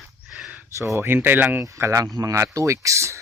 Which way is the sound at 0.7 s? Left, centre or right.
Right.